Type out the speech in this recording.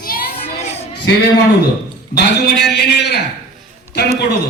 ಸೇವೆ ಮಾಡುವುದು. ಬಾಜು ಮನೆಯವ್ರಿಗೆ ಏನ್ ಹೇಳಿದ್ರ? ತಂದು ಕೊಡೋದು.